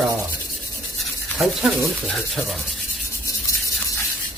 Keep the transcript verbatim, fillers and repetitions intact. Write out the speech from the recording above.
단차가 없어, 단차가.